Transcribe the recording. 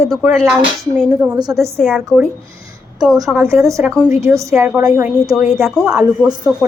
দুপুরের lunch menu তোমাদের সাথে শেয়ার করি। তো সকাল থেকে তো সেরকম ভিডিও শেয়ার করাই হয়নি। তো এই দেখো আলু পোস্ত করে।